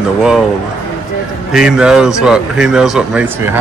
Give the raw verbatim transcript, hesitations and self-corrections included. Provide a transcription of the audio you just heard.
The world. He knows what he knows what makes me happy.